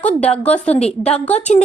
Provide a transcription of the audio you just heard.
దగ్గొస్తుంది. దగ్గొచ్చింది.